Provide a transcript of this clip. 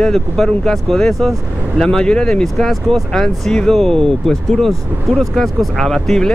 De ocupar un casco de esos. La mayoría de mis cascos han sido pues puros cascos abatibles.